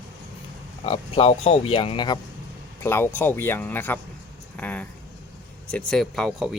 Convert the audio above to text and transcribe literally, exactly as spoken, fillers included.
เอ่อเพลาข้อเหวี่ยงนะครับ เพลาข้อเหวี่ยงนะครับ อ่า เซ็นเซอร์เพลาข้อเหวี่ยง